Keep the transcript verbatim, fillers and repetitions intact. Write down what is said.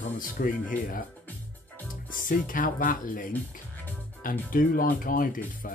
On the screen here. Seek out that link and do like I did, folks.